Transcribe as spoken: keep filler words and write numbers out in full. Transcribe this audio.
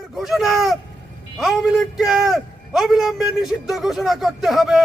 ঘোষণা, আওয়ামী লীগকে অবিলম্বে নিষিদ্ধ ঘোষণা করতে হবে।